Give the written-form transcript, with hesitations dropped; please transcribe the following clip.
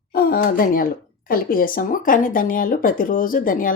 ధనియాలు కలిపి చేస్తాము. కానీ ధనియాలు ప్రతిరోజు ధనియాలు.